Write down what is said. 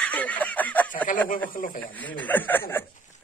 Saca los huevos que lo fean.